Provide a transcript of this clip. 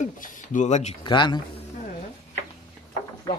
Do lado de cá, né? É.